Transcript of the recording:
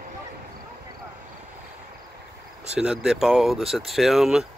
C'est notre départ de cette ferme.